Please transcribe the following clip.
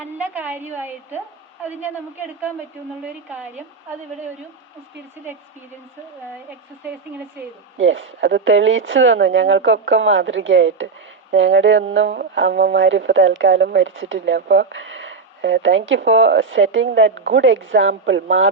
നല്ല കാര്യമായിട്ട് അതിനെ നമുക്ക് എടുക്കാൻ പറ്റും എന്നുള്ളൊരു കാര്യം അതിവിടെ ഒരു spiritual experience exercise ഇങ്ങനെ ചെയ്തു. യെസ്, അത് തെളിയിച്ചു തന്നു ഞങ്ങൾക്കൊക്കെ മാതൃകയായിട്ട്. ഞങ്ങളുടെ ഒന്നും അമ്മമാരിപ്പോൾ തൽക്കാലം മരിച്ചിട്ടില്ല. അപ്പോൾ thank you for setting that good example.